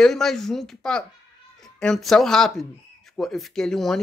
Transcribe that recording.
Eu e mais um que saiu rápido. Eu fiquei ali um ano.